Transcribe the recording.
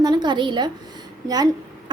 എന്നാലും കരയില്ല. ഞാൻ.